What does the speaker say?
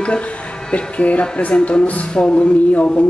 Perché rappresenta uno sfogo mio.